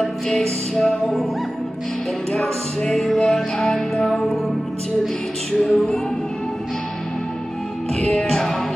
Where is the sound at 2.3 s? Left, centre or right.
Centre.